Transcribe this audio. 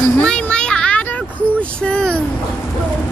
My other cool shoe.